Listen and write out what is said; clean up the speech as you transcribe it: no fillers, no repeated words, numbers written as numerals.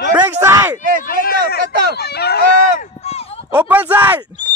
Break side. Open side.